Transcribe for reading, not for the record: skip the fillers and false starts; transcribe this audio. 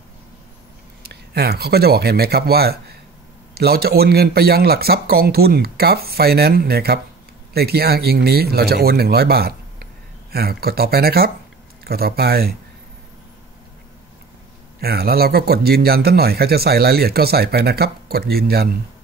เขาก็จะบอกเห็นไหมครับว่า เราจะโอนเงินไปยังหลักทรัพย์กองทุนกัฟไฟแนนซ์เนี่ยครับเลขที่อ้างอิงนี้เราจะโอน 100 บาท กดต่อไปนะครับ กดต่อไป แล้วเราก็กดยืนยันท่านหน่อยใครจะใส่รายละเอียดก็ใส่ไปนะครับ กดยืนยัน